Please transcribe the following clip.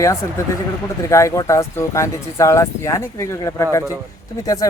असेल तर त्याच्याकडे कुठेतरी गाय गोठा असतो, कांद्याची चाळ असते, अनेक वेगवेगळ्या प्रकारचे. तुम्ही त्याचा.